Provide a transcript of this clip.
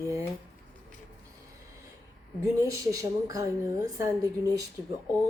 Güneş yaşamın kaynağı, sen de güneş gibi ol.